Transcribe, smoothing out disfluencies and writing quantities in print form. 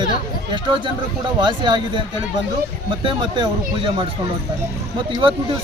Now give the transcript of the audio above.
ಎಷ್ಟೋ ಜನರು ಕೂಡ ವಾಸಿ ಆಗಿದೆ ಅಂತೇಳಿ ಬಂದು ಮತ್ತೆ ಮತ್ತೆ ಅವರು ಪೂಜೆ ಮಾಡಿಸ್ಕೊಂಡು ಹೋಗ್ತಾರೆ. ಮತ್ತು ಇವತ್ತಿನ ದಿವಸ.